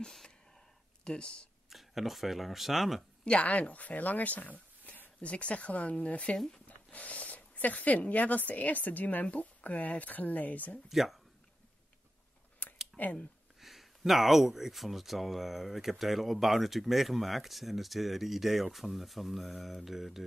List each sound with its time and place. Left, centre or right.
0.0 s a sound: centre
1.0 s speech: centre
1.7 s speech: centre
3.3 s speech: left
6.3 s speech: centre
6.9 s speech: left
10.9 s speech: centre
12.6 s typing: left
13.6 s speech: centre